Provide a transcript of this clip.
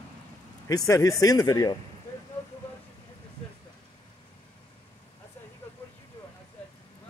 He said he's seen the video. There's no corruption in the system. I said, he goes, what are you doing? I said, well,